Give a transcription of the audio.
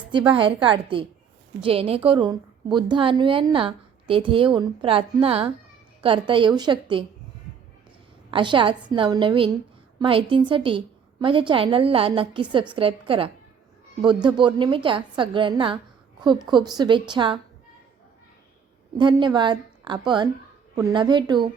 अस्थी बाहेर काढते, जेणेकरून बुद्ध अनुयायांना तेथे येऊन प्रार्थना करता येऊ शकते. अशाच नवनवीन माहितींसाठी माझ्या चॅनलला नक्की सबस्क्राईब करा. बुद्ध पौर्णिमेच्या सगळ्यांना खूप खूप शुभेच्छा. धन्यवाद. आपण पुन्हा भेटू.